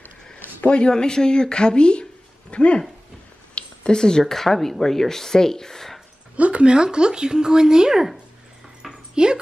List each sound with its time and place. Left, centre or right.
0.7 s speech: left
0.9 s speech: left
3.5 s a sound: left
4.2 s speech: centre
6.3 s speech: right
9.1 s speech: right